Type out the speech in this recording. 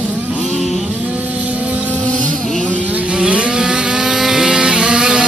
(no speech)